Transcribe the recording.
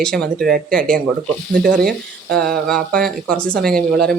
ദേഷ്യം വന്നിട്ട് ഒരൊറ്റ അടിയാൻ കൊടുക്കും. എന്നിട്ട് പറയും, വാപ്പ കുറച്ച് സമയം കഴിയുമ്പോൾ ഇവളറിയും.